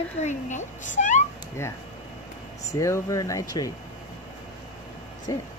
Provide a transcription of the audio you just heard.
Silver nitrate? Yeah. Silver nitrate. That's it.